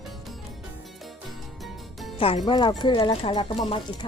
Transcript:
ค่ะเมื่อเราขึ้นแล้วนะคะเราก็มามัดอีก